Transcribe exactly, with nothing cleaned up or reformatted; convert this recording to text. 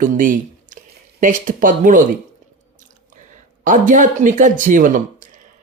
ఉంటుంది. నెక్స్ట్ పదమూడోది, ఆధ్యాత్మిక జీవనం.